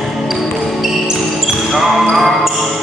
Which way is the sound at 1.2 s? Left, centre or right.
Centre.